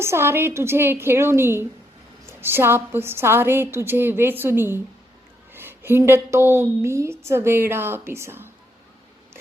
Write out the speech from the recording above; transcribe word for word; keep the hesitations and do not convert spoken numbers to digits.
सारे तुझे खेळुनी, शाप सारे तुझे वेचुनी, हिंडतो मीच वेडा पिसा.